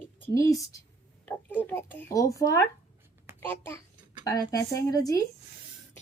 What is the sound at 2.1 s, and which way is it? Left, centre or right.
Speech, centre.